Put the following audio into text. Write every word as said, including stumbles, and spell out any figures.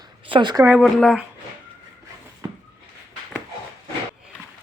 सबस्क्रायबरला.